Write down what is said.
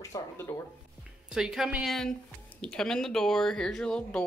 We're starting with the door. So you come in the door, here's your little door.